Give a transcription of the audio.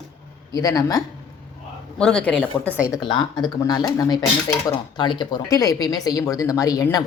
இதை நம்ம முருங்கைக்கீரையில் போட்டு செய்துக்கலாம். அதுக்கு முன்னால் நம்ம இப்போ என்ன செய்ய போகிறோம், தாளிக்க போகிறோம். சட்டியில் எப்பயுமே செய்யும்பொழுது இந்த மாதிரி எண்ணெய்.